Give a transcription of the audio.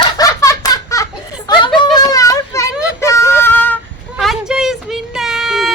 அம்மா அவுட் பண்ணிட்டா. அஞ்சு is winner.